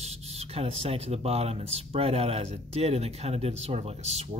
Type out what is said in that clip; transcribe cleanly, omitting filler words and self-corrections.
Kind of sank to the bottom and spread out as it did, and then kind of did sort of like a swirl.